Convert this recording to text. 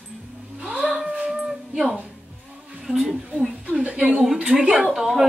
야, 좋지? 오, 이쁜데? 야, 이거 되게 밝다.